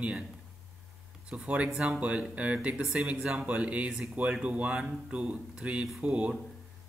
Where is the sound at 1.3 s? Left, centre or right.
Centre.